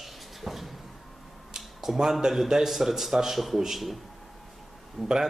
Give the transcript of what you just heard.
Команда людей серед старших учнів. Бренд.